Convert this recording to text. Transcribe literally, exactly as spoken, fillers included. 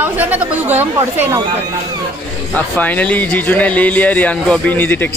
આવશે ને તો બધું ગરમ પડશે એના ઉપર। अब फाइनली जीजू ने ले लिया रियान को अभी निधि।